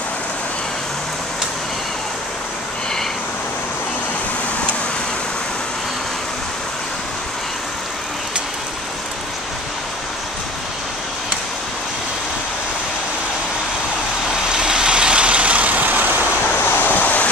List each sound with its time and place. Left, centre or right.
14.5 s vehicle: centre; by 16.1 s right
16.4 s waves: left